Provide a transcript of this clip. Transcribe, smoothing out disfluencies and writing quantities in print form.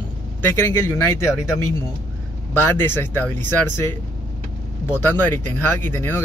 ¿Ustedes creen que el United ahorita mismo va a desestabilizarse botando a Erik ten Hag y teniendo que